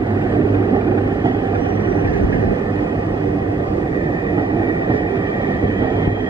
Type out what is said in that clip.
(no speech)